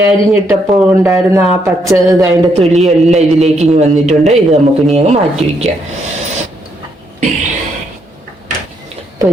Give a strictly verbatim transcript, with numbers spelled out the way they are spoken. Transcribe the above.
അരിഞ്ഞിട്ടപ്പോൾ ഉണ്ടായിരുന്ന ആ പച്ച അതിന്റെ തൊലിയെല്ലാം ഇതിലേക്ക് ഇനി വന്നിട്ടുണ്ട്. ഇത് നമുക്കിനി അങ്ങ് മാറ്റി വയ്ക്കാം. അപ്പോൾ.